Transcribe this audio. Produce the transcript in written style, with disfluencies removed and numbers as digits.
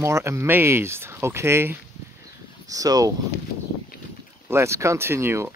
More amazed, okay? So let's continue.